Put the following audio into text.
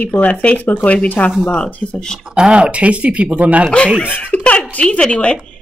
People at Facebook always be talking about. It tastes like shit. Oh, tasty people don't know how to taste. Not cheese anyway.